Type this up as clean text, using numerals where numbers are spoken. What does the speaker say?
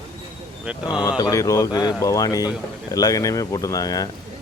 மற்றபடி ரோகு, பவானி எல்லா கெண்டையுமே போட்டிருந்தாங்க.